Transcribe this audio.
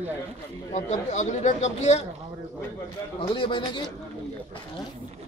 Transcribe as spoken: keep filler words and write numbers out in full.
अब कब अगली डेट कब की है? अगली महीने की।